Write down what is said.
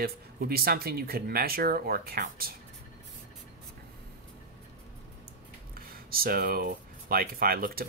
Would be something you could measure or count. So, like if I looked at